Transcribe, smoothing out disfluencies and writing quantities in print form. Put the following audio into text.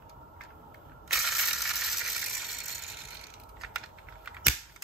(no speech)